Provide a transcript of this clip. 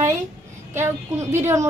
কেউ ভিডিওর।